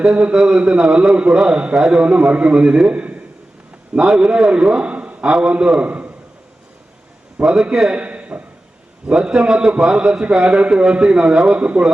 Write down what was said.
ತರದಂತೆ ನಾವೆಲ್ಲವೂ ಕೂಡ ಕಾರ್ಯವನ್ನು ಮಾಡ್ಕೊಂಡು ಬಂದಿದ್ದೀವಿ. ನಾವಿರೋವರೆಗೂ ಆ ಒಂದು ಪದಕ್ಕೆ ಸ್ವಚ್ಛ ಮತ್ತು ಪಾರದರ್ಶಕ ಆಡಳಿತ ವ್ಯವಸ್ಥೆಗೆ ನಾವು ಯಾವತ್ತೂ ಕೂಡ.